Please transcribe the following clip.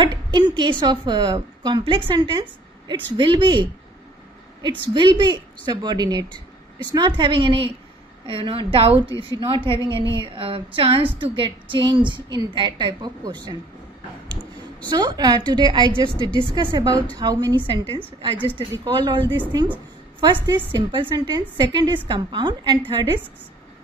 But in case of a complex sentence, it will be subordinate. It's not having any doubt, if you're not having any chance to get change in that type of question. So today I just discuss about how many sentence. I just recall all these things. First is simple sentence, second is compound, and third is